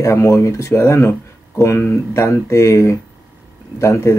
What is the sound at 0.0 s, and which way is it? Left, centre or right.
Speech, left.